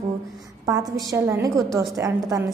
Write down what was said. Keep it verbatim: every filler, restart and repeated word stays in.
పాత విషయాలన్నీ గుర్తు వస్తాయి. అంటే తన.